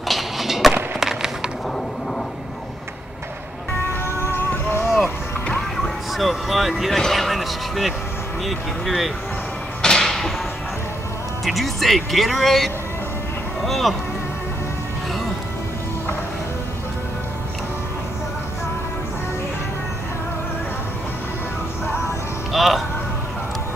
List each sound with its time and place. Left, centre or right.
0.1 s skateboard: centre
0.9 s a sound: centre
4.2 s music: left
5.8 s vehicle: centre
8.5 s speech: centre
9.8 s a sound: centre
11.4 s speech: centre
22.5 s music: centre